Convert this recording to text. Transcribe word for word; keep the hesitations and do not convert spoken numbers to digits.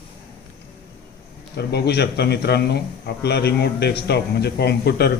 तर बघू शकता मित्रांनो, आपला रिमोट डेस्कटॉप म्हणजे कॉम्प्युटर.